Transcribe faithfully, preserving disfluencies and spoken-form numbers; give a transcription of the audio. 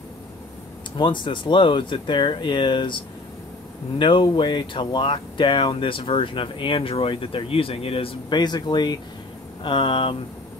Once this loads, that there is no way to lock down this version of Android that they're using. It is basically um,